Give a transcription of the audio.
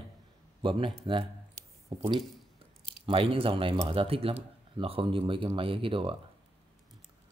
Bấm này ra Opolis. Máy những dòng này mở ra thích lắm, nó không như mấy cái máy ấy cái đồ ạ.